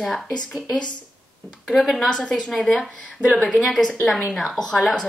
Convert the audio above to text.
Sea, es que es... Creo que no os hacéis una idea de lo pequeña que es la mina. Ojalá, o sea,